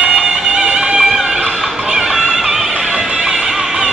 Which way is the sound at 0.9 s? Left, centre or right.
Centre.